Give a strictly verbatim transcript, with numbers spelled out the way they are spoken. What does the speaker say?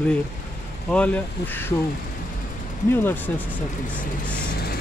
Olha o show, mil novecentos e sessenta e seis.